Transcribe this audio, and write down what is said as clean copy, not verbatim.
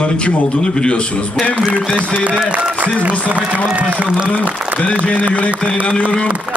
Kim olduğunu biliyorsunuz. En büyük desteği de siz Mustafa Kemal Paşalıların vereceğine yürekten inanıyorum.